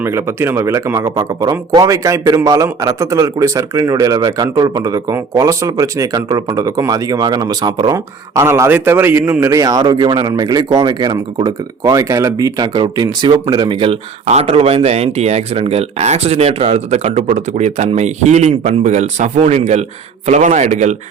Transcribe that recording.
நன்மைகளை பற்றி நம்ம விளக்கமாக பார்க்க போகிறோம். கோவைக்காய் பெரும்பாலும் ரத்தத்தில் இருக்கக்கூடிய சர்க்கரையினுடைய அளவை கண்ட்ரோல் பண்ணுறதுக்கும் கொலஸ்ட்ரால் பிரச்சனையை கண்ட்ரோல் பண்ணுறதுக்கும் அதிகமாக நம்ம சாப்பிட்றோம். ஆனால் அதை தவிர இன்னும் நிறைய ஆரோக்கியமான நன்மைகளை கோவைக்காய் நமக்கு கொடுக்குது. கோவைக்காயில் பீட்டா கரோட்டின், சிவப்பு நிறமிகள், ஆற்றல் வாய்ந்த ஆன்டி ஆக்சிடென்ட்கள், ஆக்சிஜனேற்ற அழுத்தத்தை கட்டுப்படுத்தக்கூடிய தன்மை, ஹீலிங் பண்புகள், சஃபோனின்கள், ஃப்ளவனாய்டுகள்,